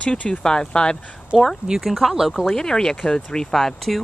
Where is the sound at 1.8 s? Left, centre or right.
Centre.